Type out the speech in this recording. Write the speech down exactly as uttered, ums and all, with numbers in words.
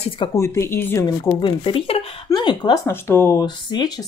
Какую-то изюминку в интерьер. Ну и классно, что свечи.